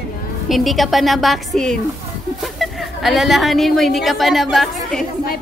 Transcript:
Hindi ka pa na-vaccine. Alalahanin mo, hindi ka pa na-vaccine.